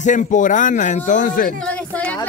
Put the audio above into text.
Temporana, entonces.